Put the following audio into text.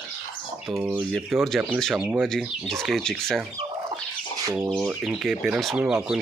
तो ये pure Japanese Shamu है जी, जिसके चिक्स हैं। तो इनके पेरेंट्स में मैं आपको।